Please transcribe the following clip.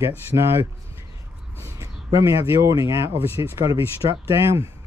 Get snow. When we have the awning out, obviously it's got to be strapped down.